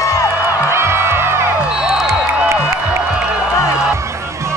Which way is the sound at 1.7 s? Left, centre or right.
Centre.